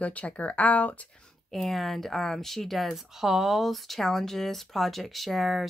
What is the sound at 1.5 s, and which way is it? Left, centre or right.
Speech, centre.